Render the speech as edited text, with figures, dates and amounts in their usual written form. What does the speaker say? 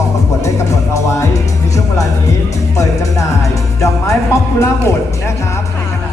องประกวดได้กำหนดเอาไว้ ในช่วงเวลานี้เปิดจำหน่าย ดอกไม้ Popular Vote นะครับในขณะ